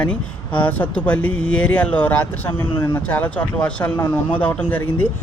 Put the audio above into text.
కానీ సత్తుపల్లి ఈ ఏరియాలో రాత్రి సమయంలో నిన్న చాలా చోట్ల వర్షాలు నమోదవటం జరిగింది.